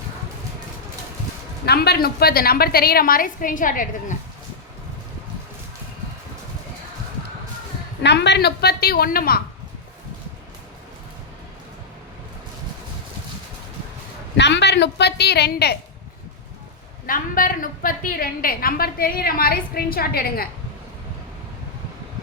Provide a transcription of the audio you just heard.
Number 30. Number தெரிகிற மாதிரி screenshot எடுத்துக்கங்க. நம்பர் 31மா. நம்பர் 32. நம்பர் 32. நம்பர் தெரிகிற மாதிரி ஸ்க்ரீன்ஷாட் எடுங்க.